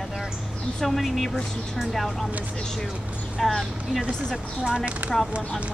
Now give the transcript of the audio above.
And so many neighbors who turned out on this issue. This is a chronic problem on